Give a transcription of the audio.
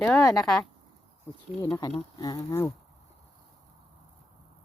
ด้อนะคะ โอเคนะคะเนาะอ้าว